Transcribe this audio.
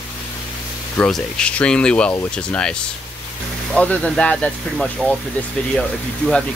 Grows extremely well, which is nice. Other than that, that's pretty much all for this video. If you do have any